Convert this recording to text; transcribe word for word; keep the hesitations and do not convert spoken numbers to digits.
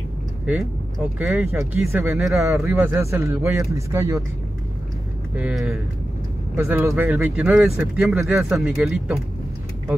Sí, ok, aquí se venera arriba, se hace el Huey Atlixcáyotl. Eh, pues de los, el veintinueve de septiembre, el día de San Miguelito.